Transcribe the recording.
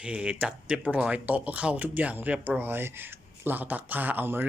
จัดเรียบร้อยโต๊ะเข้าทุกอย่างเรียบร้อย ราวตากผ้าเอามา